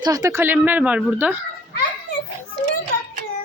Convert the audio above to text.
Tahta kalemler var burada. Anne, şuna bakın.